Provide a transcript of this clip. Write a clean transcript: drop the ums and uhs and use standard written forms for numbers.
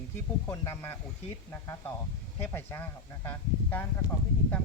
ที่ผู้คนนำมาอุทิศนะคะต่อเทพเจ้านะคะ การประกอบพิธีกรรม